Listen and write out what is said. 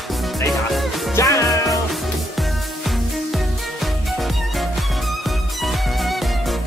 Later. Ciao!